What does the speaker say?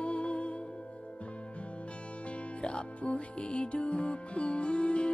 Rapuh hidupku.